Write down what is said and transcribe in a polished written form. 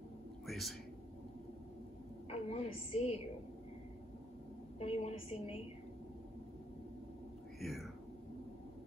Lacey. I want to see you. Don't you want to see me? Yeah.